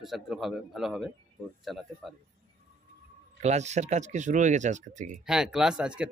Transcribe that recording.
সুচারুভাবে ভালোভাবে চালাতে পারবে। ক্লাসের কাজ কি শুরু হয়ে গেছে আজকের থেকে? হ্যাঁ, ক্লাস আজকে।